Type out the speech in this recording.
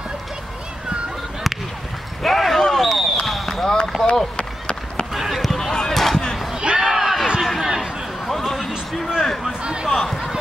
Brawo! Nie śpimy!